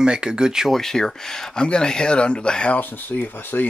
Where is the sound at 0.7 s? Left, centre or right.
Centre.